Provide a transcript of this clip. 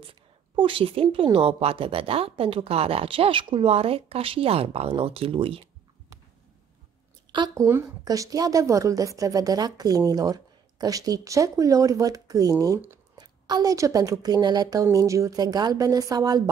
Pur și simplu nu o poate vedea pentru că are aceeași culoare ca și iarba în ochii lui. Acum că știi adevărul despre vederea câinilor, că știi ce culori văd câinii, alege pentru câinele tău mingiuțe galbene sau albastre.